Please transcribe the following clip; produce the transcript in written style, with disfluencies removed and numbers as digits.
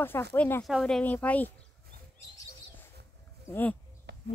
Cosas buenas sobre mi país.